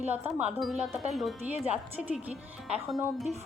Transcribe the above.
মাধবীলতাটা লতিয়ে যাচ্ছে ঠিকই, এখনও অবধি।